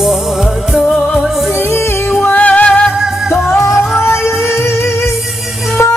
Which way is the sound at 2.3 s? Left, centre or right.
Left.